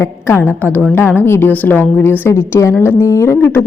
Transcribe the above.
തിരക്കാണ്. അപ്പം അതുകൊണ്ടാണ് long videos edit ചെയ്യാനുള്ള നേരം കിട്ടുന്നത്.